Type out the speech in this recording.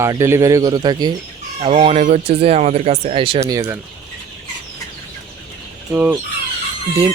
Delivery করে থাকি এবং অনেক হচ্ছে যে আমাদের কাছে আইসা নিয়ে যান। তো ডিম।